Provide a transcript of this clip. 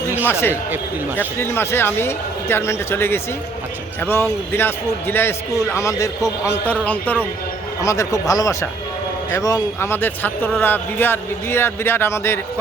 April মাসে। April মাসে। April মাসে আমি রিটায়ারমেন্টে চলে গেছি। আচ্ছা। এবং দিনাজপুর জেলা স্কুল আমাদের খুব অন্তর অন্তর আমাদের খুব ভালোবাসা এবং আমাদের ছাত্ররা বিরাট বিরাট বিরাট আমাদের।